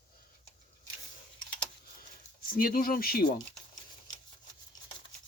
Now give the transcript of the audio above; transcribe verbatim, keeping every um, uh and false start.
Z niedużą siłą.